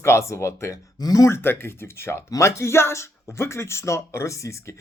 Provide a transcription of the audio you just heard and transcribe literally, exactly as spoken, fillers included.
Розказувати. Нуль таких дівчат. Макіяж виключно російський.